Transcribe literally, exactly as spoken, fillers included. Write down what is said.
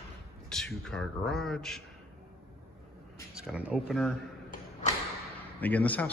Two car garage. It's got an opener. And again, this house